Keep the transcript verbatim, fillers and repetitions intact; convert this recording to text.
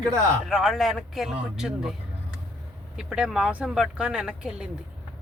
ఇక్కడ రాళ్ళ వెనక్కి వెళ్ళి కూర్చుంది. ఇప్పుడే మాంసం పట్టుకొని వెనక్కి వెళ్ళింది.